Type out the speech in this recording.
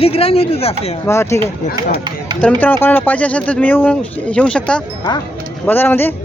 निगराणी तुझं. हा, ठीक आहे. तर मित्रांनो, कोणाला पाहिजे असेल तर तुम्ही येऊ शकता बाजारामध्ये.